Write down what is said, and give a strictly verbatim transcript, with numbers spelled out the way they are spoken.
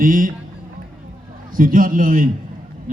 นี้ สุดยอดเลย